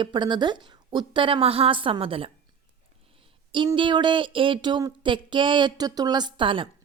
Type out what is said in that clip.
അറിയപ്പെടുന്നത് ഉത്തരമഹാസമതലം. ഇന്ത്യയുടെ ഏറ്റവും തെക്കേയറ്റത്തുള്ള സ്ഥലം?